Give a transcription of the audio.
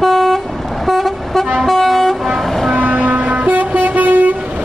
(no speech)